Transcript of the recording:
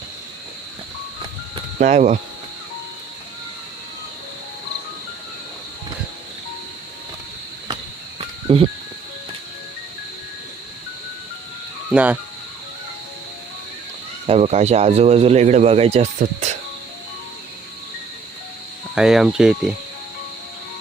नाही बा. ना, हे बघा, अशा आजूबाजूला इकडे बघायचे असतात. आहे आमच्या इथे.